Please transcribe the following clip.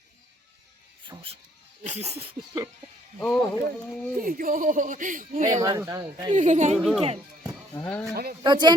તો.